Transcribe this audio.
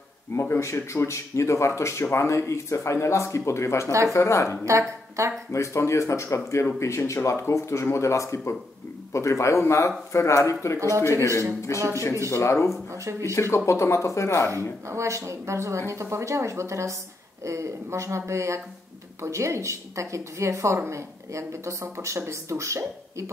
Mogę się czuć niedowartościowany i chcę fajne laski podrywać na to Ferrari. Nie? Tak. No i stąd jest na przykład wielu 50-latków, którzy młode laski podrywają na Ferrari, które kosztuje, nie wiem, 200 tysięcy dolarów i tylko po to ma to Ferrari. Nie? No właśnie, bardzo ładnie to powiedziałeś, bo teraz można by jakby podzielić takie dwie formy, jakby to są potrzeby z duszy i